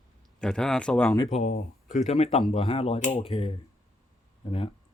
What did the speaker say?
แต่ถ้าสว่างไม่พอ คือถ้าไม่ต่ำกว่า500ก็โอเค นะฮะ